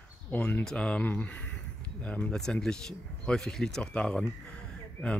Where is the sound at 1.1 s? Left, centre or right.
Left.